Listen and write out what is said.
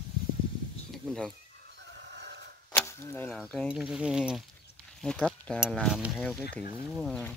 Bình thường. Đây là cái cách làm theo cái kiểu.